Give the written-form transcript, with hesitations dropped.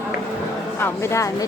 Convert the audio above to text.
เอาไม่ได้ไม่